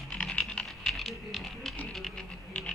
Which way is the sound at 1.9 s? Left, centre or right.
Centre.